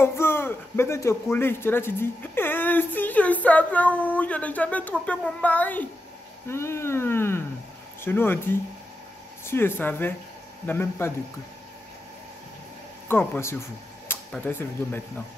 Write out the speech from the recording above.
On veut. Maintenant tu es collé, tu es là, tu dis, et si je savais où je n'ai jamais trompé mon mari. Chez nous on dit, si je savais, n'a même pas de queue. Qu'en pensez-vous? Partagez cette vidéo maintenant.